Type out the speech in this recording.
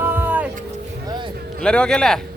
എല്ലാവരും ഓക്കെ അല്ലേ?